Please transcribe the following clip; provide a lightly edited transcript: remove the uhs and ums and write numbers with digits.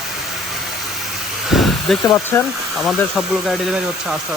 দেখতে পাচ্ছেন আমাদের সবগুলো গাড়ি ডেলিভারি হচ্ছে আস্তে।